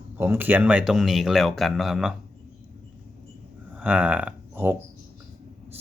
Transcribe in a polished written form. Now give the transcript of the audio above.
ผมเขียนไว้ตรงนี้ก็แล้วกันเนาะครับเนาะ 5 6